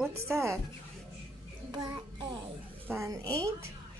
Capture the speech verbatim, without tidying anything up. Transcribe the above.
What's that? Band-Aid. Band-Aid?